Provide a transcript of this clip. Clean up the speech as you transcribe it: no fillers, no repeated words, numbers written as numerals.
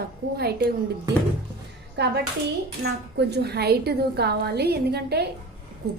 తక్కువ హైటే ఉండిద్ది కాబట్టి నాకు కొంచెం హైట్ కావాలి. ఎందుకంటే.